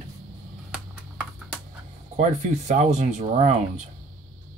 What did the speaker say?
Quite a few thousands of rounds.